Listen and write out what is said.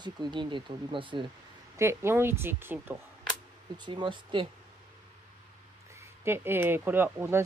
じく銀で取ります。で、4一金と打ちまして、で、これは同